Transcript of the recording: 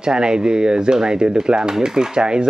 Chai này thì rượu này thì được làm những cái trái.